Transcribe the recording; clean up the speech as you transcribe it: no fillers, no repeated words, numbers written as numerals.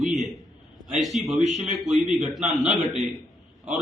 हुई है, ऐसी भविष्य में कोई भी घटना न घटे। और।